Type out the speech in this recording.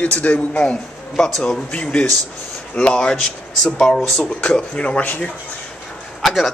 Today we're about to review this large Sbarro soda cup. You know, right here. I got a